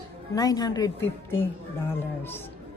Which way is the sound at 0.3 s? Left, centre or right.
Centre.